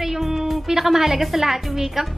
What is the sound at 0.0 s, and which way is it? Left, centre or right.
A woman's voice, centre.